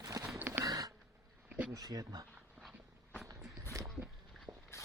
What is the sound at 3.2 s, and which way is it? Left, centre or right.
Walk, right.